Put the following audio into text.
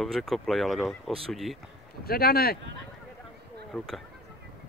Dobře koplej, ale do osudí. Dobře, Dané. Ruka.